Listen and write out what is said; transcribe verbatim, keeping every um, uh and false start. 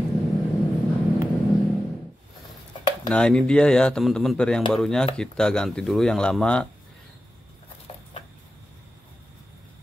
Nah, ini dia ya teman-teman per yang barunya. Kita ganti dulu yang lama.